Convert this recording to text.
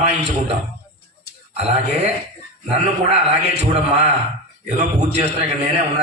అమాయించుకుంటాం. అలాగే నన్ను కూడా అలాగే చూడమ్మా, ఏదో పూజ చేస్తున్నా ఇక్కడ నేనే ఉన్నాను.